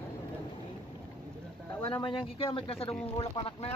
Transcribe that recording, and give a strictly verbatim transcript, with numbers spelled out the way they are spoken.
Tawa naman yung kikay, may klasa dong wala panak na.